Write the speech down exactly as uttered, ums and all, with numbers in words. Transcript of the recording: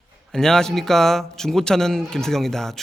안녕하십니까. 중고차는 김석영이다.